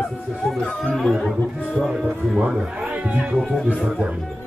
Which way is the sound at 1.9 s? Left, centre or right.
Right.